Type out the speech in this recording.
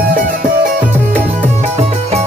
(no speech)